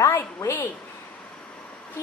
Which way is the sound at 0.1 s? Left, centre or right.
Left.